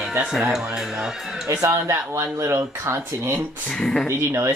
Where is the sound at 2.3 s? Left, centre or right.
Right.